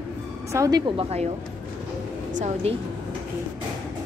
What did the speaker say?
Saudi po ba kayo? Saudi? Okay.